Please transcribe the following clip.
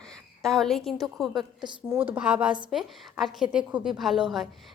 তাহলেই কিন্তু খুব একটা স্মুথ ভাব আসবে আর খেতে খুবই ভালো হয়।